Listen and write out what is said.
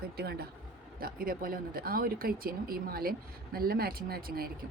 Set കണ്ട ഇതേപോലെ വന്നത്. ആ ഒരു കൈച്ചെയിനും ഈ മാലയും നല്ല മാച്ചിങ് ആയിരിക്കും.